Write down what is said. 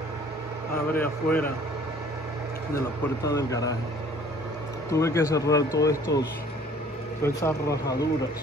Abre afuera de la puerta del garaje. Tuve que cerrar todas estas rajaduras.